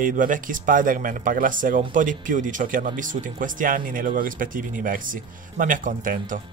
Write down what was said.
I due vecchi Spider-Man parlassero un po' di più di ciò che hanno vissuto in questi anni nei loro rispettivi universi, ma mi accontento.